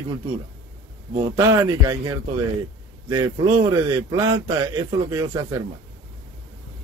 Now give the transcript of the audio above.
Agricultura, botánica, injerto de flores, de plantas, eso es lo que yo sé hacer más.